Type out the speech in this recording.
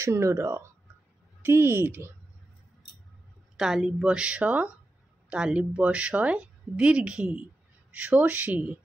র তীর। তালিবস্য তালিবস্যয় দীর্ঘি শশী।